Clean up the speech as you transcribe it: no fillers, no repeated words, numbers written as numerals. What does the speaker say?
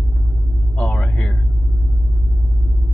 Oh, right here.